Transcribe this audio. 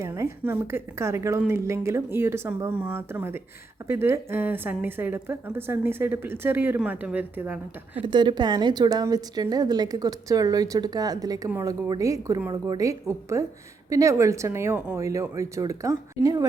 നമുക്ക് കറികളൊന്നും ഇല്ലെങ്കിലും ഈ ഒരു സംഭവം മാത്രം മതി. അപ്പോൾ ഇത് സണ്ണി സൈഡപ്പ്. അപ്പോൾ സണ്ണി സൈഡപ്പിൽ ചെറിയൊരു മാറ്റം വരുത്തിയതാണ് കേട്ടോ. അടുത്തൊരു പാന് ചൂടാൻ വെച്ചിട്ടുണ്ട്. അതിലേക്ക് കുറച്ച് വെള്ളം ഒഴിച്ചു കൊടുക്കുക. അതിലേക്ക് മുളക് പൊടി, കുരുമുളക് പൊടി, ഉപ്പ്, പിന്നെ വെളിച്ചെണ്ണയോ ഓയിലോ ഒഴിച്ചു കൊടുക്കുക. പിന്നെ